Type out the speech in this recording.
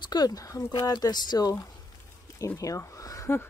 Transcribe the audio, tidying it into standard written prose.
It's good. I'm glad they're still in here.